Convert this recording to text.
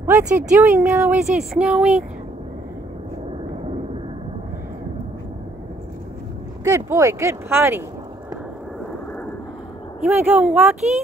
What's it doing, Mello? Is it snowing? Good boy, good potty. You want to go walkie?